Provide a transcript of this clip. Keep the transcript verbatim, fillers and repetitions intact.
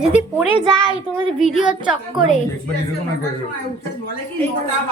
যদি পড়ে যায় তোমাদের ভিডিও চক্করে। একবার এরকম, একবার এরকম।